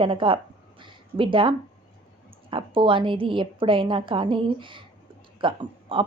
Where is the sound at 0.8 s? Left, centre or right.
Right.